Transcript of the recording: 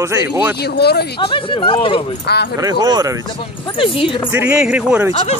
Уже и год. Егорович. Григорович. А, Григорович. Сергей Григорович.